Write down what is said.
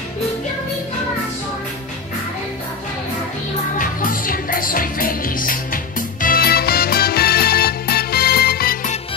Limpio mi corazón, adentro, afuera, arriba, abajo, siempre soy feliz.